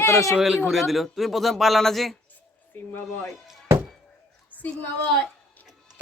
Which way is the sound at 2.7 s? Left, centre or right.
Left.